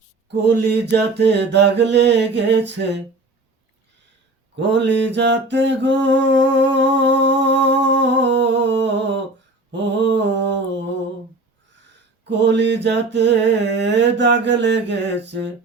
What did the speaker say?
কলিজাতে দাগ লেগেছে, কলিজাতে গো, ও কলিজাতে দাগ লেগেছে।